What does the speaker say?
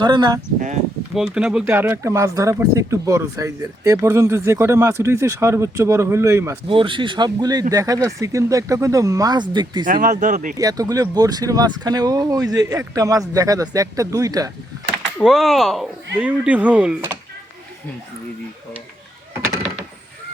ধরে না। হ্যাঁ। বলতে না বলতে আরো একটা মাছ ধরা পড়ছে, একটু বড় সাইজের। এ পর্যন্ত যে কটা মাছ উঠেছে সর্বোচ্চ বড় হলো এই মাছ। বড়শি সবগুলোই দেখা যাচ্ছে, কিন্তু একটা কিন্তু মাছ দেখতেছি। হ্যাঁ, মাছ ধরো দেখি। এতগুলো বড়শির মাঝখানে ওই যে একটা মাছ দেখা যাচ্ছে, একটা দুইটা। Wow, beautiful.